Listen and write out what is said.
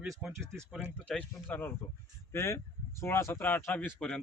20, 25, 30पर्यंत, 40पर्यंत जाणार होतो, ते 16, 17, 18, 20पर्यंत.